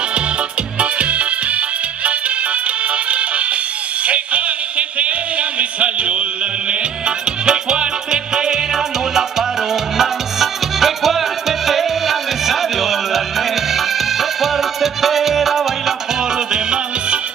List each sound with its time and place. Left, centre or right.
0.7 s music: right
2.9 s music: right
4.0 s a sound: right
6.7 s music: right
9.9 s music: centre
16.5 s music: right